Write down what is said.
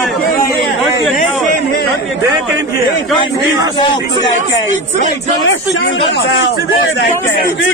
They came here. They came here. You fell for their game. You fell for their game.